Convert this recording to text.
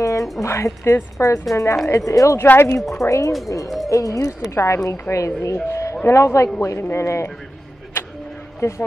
What this person and that, it'll drive you crazy. It used to drive me crazy. And then I was like, wait a minute. This